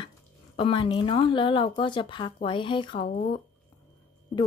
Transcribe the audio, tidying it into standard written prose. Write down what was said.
ประมาณนี้เนาะแล้วเราก็จะพักไว้ให้เขา